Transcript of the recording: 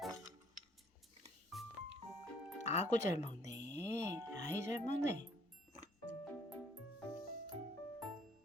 아구 잘 먹네. 아이 잘 먹네.